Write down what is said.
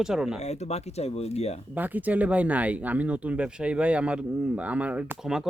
প্রচারণা। এই তো বাকি চাইবো গিয়া। বাকি চাইলে ভাই নাই, আমি নতুন ব্যবসায়ী ভাই, আমার একটু ক্ষমা।